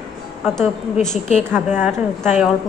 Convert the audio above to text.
অত বেশি কে খাবে আর, তাই অল্প।